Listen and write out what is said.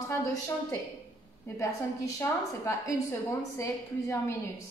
Train de chanter. Les personnes qui chantent, c'est pas une seconde, c'est plusieurs minutes.